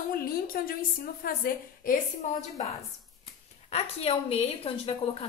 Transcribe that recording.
O link onde eu ensino a fazer esse molde base. Aqui é o meio, que é onde vai colocar.